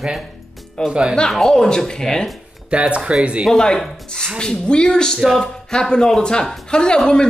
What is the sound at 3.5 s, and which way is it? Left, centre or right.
Speech, centre.